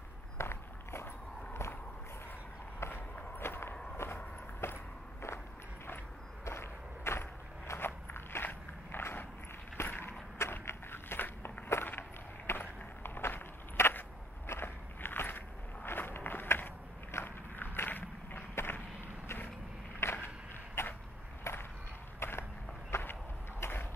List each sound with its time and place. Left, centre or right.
0.4 s walk: left
2.8 s walk: left
3.3 s walk: left
6.4 s walk: left
9.8 s skateboard: left
10.5 s walk: left
20.0 s a sound: left
21.5 s a sound: left
22.2 s skateboard: left
22.8 s walk: left
23.6 s a sound: left